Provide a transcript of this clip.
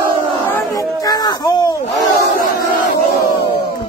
¡Vamos, carajo!